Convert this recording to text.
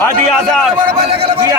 2000।